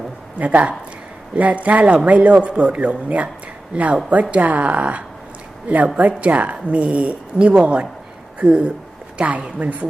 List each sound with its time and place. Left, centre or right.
0.3 s a woman's voice: right
4.1 s a woman's voice: right